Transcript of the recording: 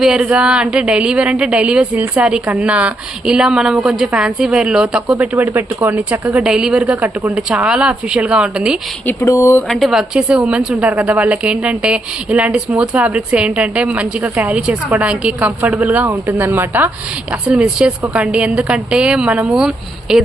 వేర్గా అంటే daily wear అంటే daily wear silk sari కన్నా ఇలా మనము కొంచెం ఫ్యాన్సీ వేర్లో తక్కువ పెట్టుబడి పెట్టుకొని చక్కగా డైలీ వేర్గా కట్టుకుంటే చాలా అఫీషియల్గా ఉంటుంది. ఇప్పుడు అంటే వర్క్ చేసే ఉమెన్స్ ఉంటారు కదా, వాళ్ళకి ఏంటంటే ఇలాంటి స్మూత్ ఫ్యాబ్రిక్స్ ఏంటంటే మంచిగా క్యారీ చేసుకోవడానికి కంఫర్టబుల్గా ఉంటుందన్నమాట. అసలు మిస్ చేసుకోకండి, ఎందుకంటే మనము.